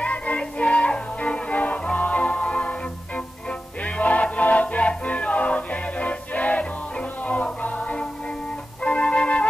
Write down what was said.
Była drodze.